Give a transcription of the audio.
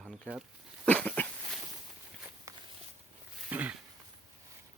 ধান ক্ষেত।